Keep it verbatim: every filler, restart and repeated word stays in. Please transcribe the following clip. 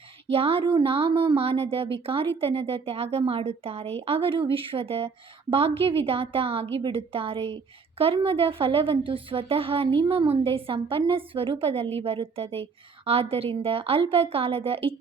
ಯಾರು ನಾಮ ಮಾನದ ಬಿಕಾರಿತನದ ತ್ಯಾಗ ಮಾಡುತ್ತಾರೆ, ಅವರು ವಿಶ್ವದ ಭಾಗ್ಯವಿಧಾತ ಆಗಿಬಿಡುತ್ತಾರೆ. ಕರ್ಮದ ಫಲವಂತೂ ಸ್ವತಃ ನಿಮ್ಮ ಮುಂದೆ ಸಂಪನ್ನ ಸ್ವರೂಪದಲ್ಲಿ ಬರುತ್ತದೆ. ಆದ್ದರಿಂದ ಅಲ್ಪಕಾಲದ.